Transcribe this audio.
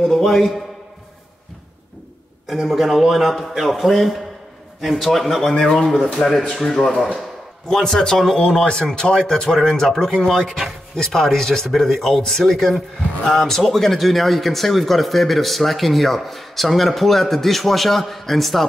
All the way, and then we're going to line up our clamp and tighten that one there on with a flathead screwdriver. Once that's on all nice and tight, that's what it ends up looking like. This part is just a bit of the old silicone. So what we're going to do now, you can see we've got a fair bit of slack in here. So I'm going to pull out the dishwasher and start